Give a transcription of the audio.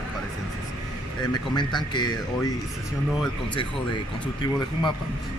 Comparecencias. Me comentan que hoy sesionó el Consejo de Consultivo de Jumapa.